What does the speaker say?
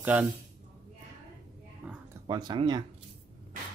Kênh carbon sẵn nha.